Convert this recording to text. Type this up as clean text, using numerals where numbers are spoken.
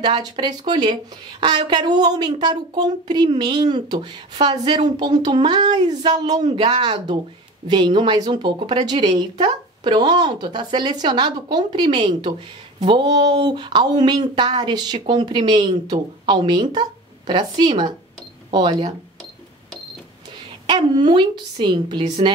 Para escolher. Ah, eu quero aumentar o comprimento, fazer um ponto mais alongado. Venho mais um pouco para a direita, pronto, tá selecionado o comprimento. Vou aumentar este comprimento. Aumenta para cima. Olha, é muito simples, né?